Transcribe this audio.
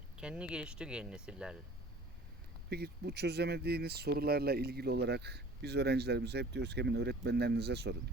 Kendini geliştiriyor yeni nesillerle. Peki bu çözemediğiniz sorularla ilgili olarak biz öğrencilerimize hep diyoruz ki hemen öğretmenlerinize sorun.